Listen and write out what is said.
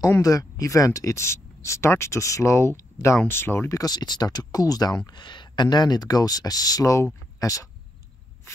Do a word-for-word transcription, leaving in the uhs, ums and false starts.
On the event it starts to slow down slowly because it starts to cool down, and then it goes as slow as.